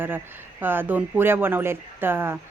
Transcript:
तर दोन पुऱ्या बनवल्यात.